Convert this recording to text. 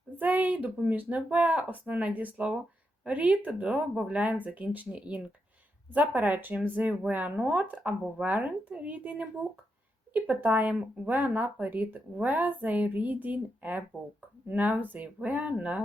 They, допоміжне were, основне дієслово read, додаємо закінчення ing. Заперечуємо: they were not або weren't reading a book. І питаємо: were наперед, were they reading a book? No, they were. No.